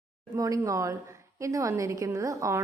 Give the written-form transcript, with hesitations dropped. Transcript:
Good morning all. ഇന്ന് വന്നിരിക്കുന്നത്.